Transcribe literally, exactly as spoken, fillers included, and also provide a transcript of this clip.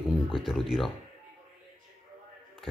Comunque te lo dirò.